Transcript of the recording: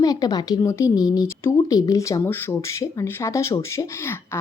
একটা বাটির মধ্যে নিয়ে নিচ্ছি 2 টেবিল চামচ সর্ষে, মানে সাদা সর্ষে।